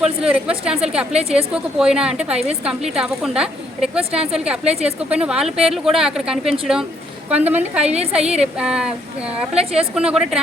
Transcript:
పోలీసులు request ట్రాన్స్ఫర్కి apply చేసుకోకపోయినా, అంటే 5 years complete అవ్వకుండా రిక్వెస్ట్ ట్రాన్స్ఫర్కి అప్లై చేసుకోకపోయినా వాళ్ళ పేర్లు కూడా అక్కడ కనిపించడం, కొంతమంది 5 ఇయర్స్ అయ్యి అప్లై చేసుకున్నా కూడా.